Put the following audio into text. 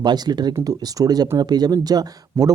22 লিটারের কিন্তু স্টোরেজ আপনারা পেয়ে যাবেন, যা মোটামুটি।